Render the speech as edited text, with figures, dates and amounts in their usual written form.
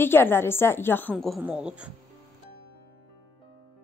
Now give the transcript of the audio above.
Digərləri isə yaxın qohumu olub.